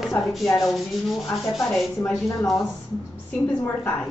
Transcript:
Sabe criar ao vivo, até parece. Imagina nós, simples mortais.